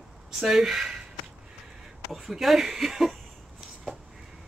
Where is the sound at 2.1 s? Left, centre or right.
Centre.